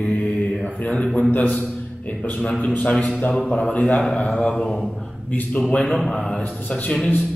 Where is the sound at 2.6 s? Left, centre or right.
Left.